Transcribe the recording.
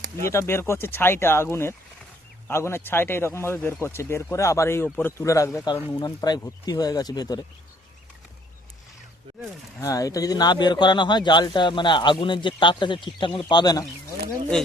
ইয়েটা বের করছে ছাইটা, আগুনের ছাইটা এরকম ভাবে বের করছে, বের করে আবার এই ওপরে তুলে রাখবে, কারণ উনান প্রায় ভর্তি হয়ে গেছে ভেতরে। হ্যাঁ, এটা যদি না বের করানো হয় জালটা মানে আগুনের যে তাপটা সে ঠিকঠাক মতো পাবে না। এই।